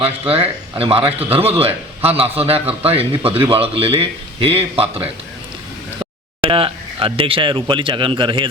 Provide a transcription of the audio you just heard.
महाराष्ट्र आहे आणि महाराष्ट्र धर्म जो आहे हा नासवण्याकरता यांनी पदरी बाळगलेले हे पात्र आहेत. अध्यक्ष आहे रुपाली चाकणकर हे.